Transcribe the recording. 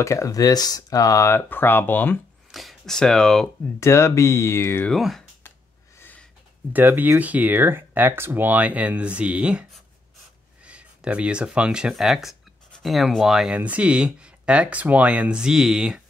Look at this problem. So W here, X, Y, and Z. W is a function of X and Y and Z. X, Y, and Z.